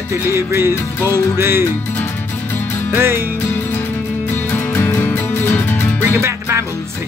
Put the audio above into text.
Deliveries voted. Hey, bringing back the mammals.